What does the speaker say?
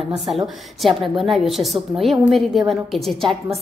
મસાલો જે આપણે બનાવ્યો છે સૂપનો એ ઉમેરી દેવાનો, કે જે ચાટ મસાલો.